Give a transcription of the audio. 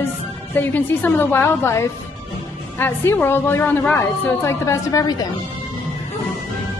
That you can see some of the wildlife at SeaWorld while you're on the ride. So it's like the best of everything.